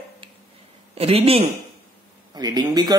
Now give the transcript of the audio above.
Reading, reading B.